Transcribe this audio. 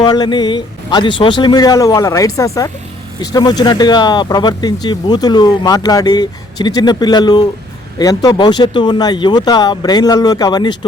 వాళ్ళని అది సోషల్ మీడియాలో వాళ్ళ రైట్సా సార్? ఇష్టం వచ్చినట్టుగా ప్రవర్తించి బూతులు మాట్లాడి చిన్న చిన్న పిల్లలు, ఎంతో భవిష్యత్తు ఉన్న యువత బ్రెయిన్లలోకి అవన్నీ.